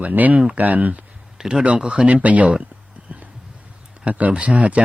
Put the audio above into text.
ว่าเน้นการถือธุดงค์ก็คือเน้นประโยชน์ ถ้าเกิดพระเจ้า